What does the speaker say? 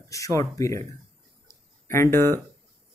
short period. And